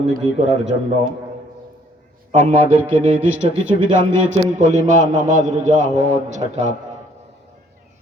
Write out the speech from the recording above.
বন্দেগী করার জন্য আমাদেরকে নির্দিষ্ট কিছু বিধান দিয়েছেন, কলিমা, নামাজ, রোজা, হজ, যাকাত।